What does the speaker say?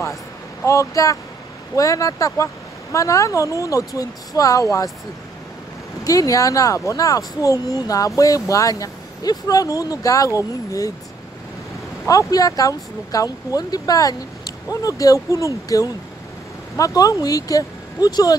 Hours ọ gaa wee natakwa. Mana anọ n'ụlọ 24 hours, gịnị a na-abụ na-afụ onwe unu agba egbe anya ifuru na unu ga-aghọ nwunye di. Ọkwa ya ka m fụrụ ka m kwuo. Ndị be anyị, unu ga-ekwunu nke unu maka onwe ike uche.